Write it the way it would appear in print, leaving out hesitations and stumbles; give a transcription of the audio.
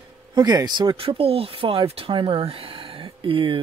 Okay, so a 555 timer is